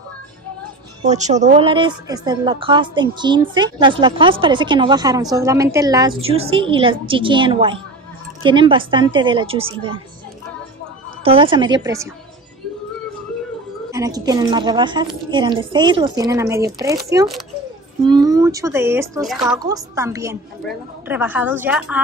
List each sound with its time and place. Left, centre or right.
1.0 s a woman's voice: right
11.2 s a woman's voice: centre
13.9 s a woman's voice: centre